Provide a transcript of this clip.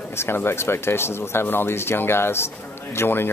It's kind of expectations with having all these young guys joining your